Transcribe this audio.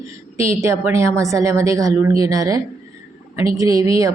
ती इथे आपण ह्या मसाल्यामध्ये घालून घेणार आहे. आणि ग्रेव्ही.